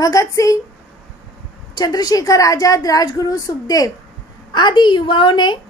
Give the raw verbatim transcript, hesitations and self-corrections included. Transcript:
भगत सिंह, चंद्रशेखर आजाद, राजगुरु, सुखदेव आदि युवाओं ने।